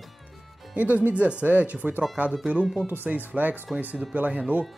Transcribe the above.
Em 2017 foi trocado pelo 1.6 Flex, conhecido pela Renault